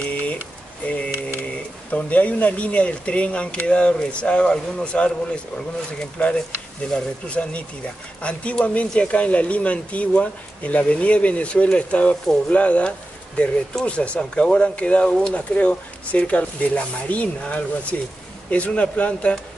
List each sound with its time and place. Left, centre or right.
0.0 s a sound: left
1.9 s speech: left
13.8 s speech: left